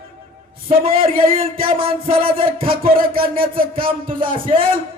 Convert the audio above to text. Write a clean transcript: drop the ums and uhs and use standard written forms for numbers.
समोर येईल त्या माणसाला जर खाकोर काढण्याचं काम तुझं असेल.